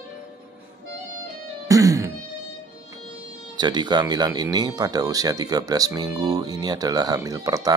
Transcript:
Jadi kehamilan ini pada usia 13 minggu ini adalah hamil pertama.